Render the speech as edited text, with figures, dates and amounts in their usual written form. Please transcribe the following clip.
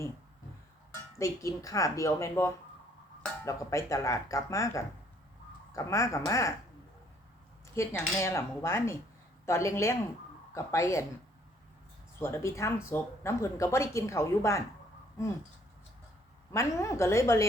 ได้กินคาบเดียวแม่นบ่ แล้วก็ไปตลาดกลับมาก็มาเฮ็ดหยังแน่ล่ะหมู่บ้านนี่ ตอนแลงๆก็ไปอั่น สวดอภิธรรมศพนำเพิ่นก็บ่ได้กินข้าวอยู่บ้าน มันก็เลยบ่